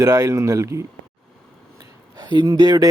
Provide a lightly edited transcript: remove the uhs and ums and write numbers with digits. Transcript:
ഇസ്രായേലിന് നൽകി. ഇന്ത്യയുടെ.